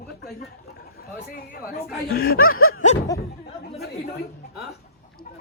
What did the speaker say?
Oh, sige, No, kaya. Pinoy. Ha?